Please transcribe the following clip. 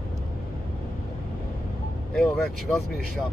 Evo već razmišljam.